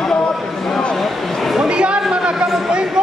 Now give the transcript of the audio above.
Onian man akamo.